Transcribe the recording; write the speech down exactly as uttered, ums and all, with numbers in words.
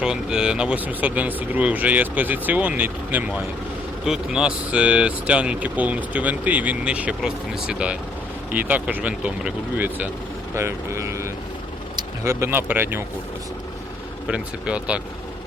Е, На вісімсот дев'яносто два вже є позиціонний, тут немає. Тут у нас е, стягнуті повністю винти, і він нижче просто не сідає. І також винтом регулюється пер- е, глибина переднього корпусу. В принципі, отак.